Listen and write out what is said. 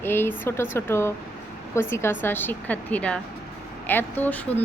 এই ছোট ছোট কচিকাঁচা শিক্ষার্থীরা এত সুন্দর।